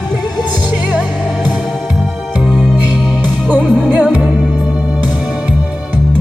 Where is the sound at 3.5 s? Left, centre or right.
Right.